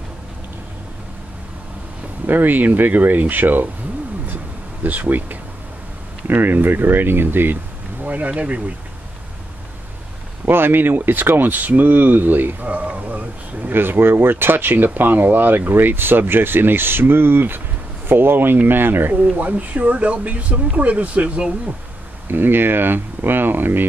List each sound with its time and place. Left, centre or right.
2.2 s speech: right
4.8 s speech: right
6.2 s speech: right
8.0 s speech: right
10.5 s speech: right
13.7 s speech: right
19.5 s speech: right
22.3 s speech: right